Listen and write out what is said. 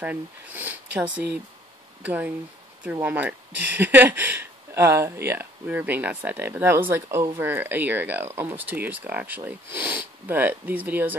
Friend Kelsey going through Walmart. Yeah, we were being nuts that day, but that was like over a year ago, almost 2 years ago actually. But these videos